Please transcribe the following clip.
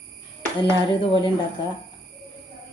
എല്ലാവരും ഇതുപോലെ ഉണ്ടാക്കുക.